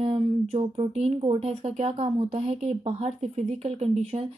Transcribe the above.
जो protein coat है इसका क्या काम होता है कि बाहर से फिजिकल कंडीशन।